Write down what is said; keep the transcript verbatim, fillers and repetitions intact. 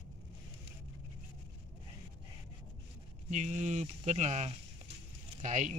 Như mục đích là cái.